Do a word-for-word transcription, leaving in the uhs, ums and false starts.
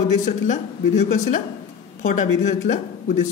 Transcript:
ଉଦ୍ଦେଶ୍ୟ ଥିଲା, ବିଧେୟକୁ ଆସିଲା। ଫର୍ଟା ବିଧେୟ ଥିଲା, ଉଦ୍ଦେଶ୍ୟ।